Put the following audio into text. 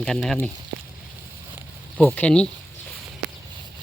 กันนะครับนี่ ปลูกแค่นี้